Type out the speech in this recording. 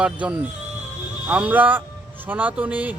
জন্যে আমরা সনাতনী।